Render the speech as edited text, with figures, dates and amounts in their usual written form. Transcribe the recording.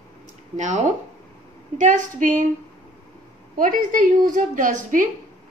Now, dustbin. What is the use of dustbin?